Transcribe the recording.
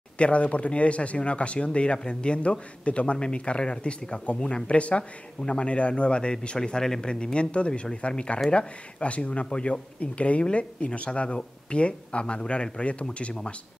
Tierra de Oportunidades ha sido una ocasión de ir aprendiendo, de tomarme mi carrera artística como una empresa, una manera nueva de visualizar el emprendimiento, de visualizar mi carrera. Ha sido un apoyo increíble y nos ha dado pie a madurar el proyecto muchísimo más.